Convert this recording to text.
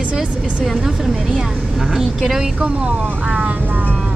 Soy estudiante de enfermería y quiero ir como a la